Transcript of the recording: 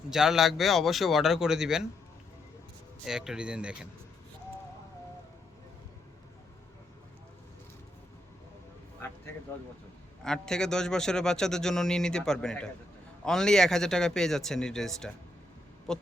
যার লাগবে অবশ্যই অর্ডার করে দিবেন। এই একটা ডিজাইন দেখেন। 8 থেকে 10 বছর। 8 থেকে 10 বছরের বাচ্চাদের জন্য নিয়ে নিতে পারবেন এটা। অনলি 1000 টাকা পেয়ে যাচ্ছেন এই ড্রেসটা।